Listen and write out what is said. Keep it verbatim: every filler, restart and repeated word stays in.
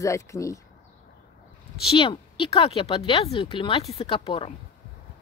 К ней. Чем и как я подвязываю клематисы к опорам?